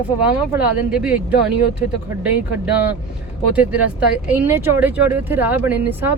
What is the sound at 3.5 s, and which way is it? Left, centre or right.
Speech, centre.